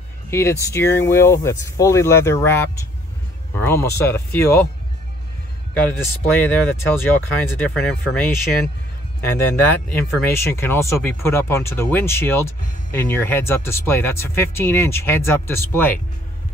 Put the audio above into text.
Heated steering wheel that's fully leather wrapped. We're almost out of fuel. Got a display there that tells you all kinds of different information. And then that information can also be put up onto the windshield in your heads-up display. That's a 15-inch heads-up display.